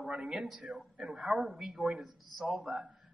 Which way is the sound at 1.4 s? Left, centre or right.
Centre.